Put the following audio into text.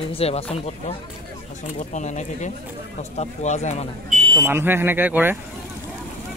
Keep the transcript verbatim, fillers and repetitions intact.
দেখিছে বাচন পত্ৰ, বাচন বৰ্তন এনেকৈ সস্তাত পোৱা যায় মানে। তো মানুহে সেনেকৈ কৰে।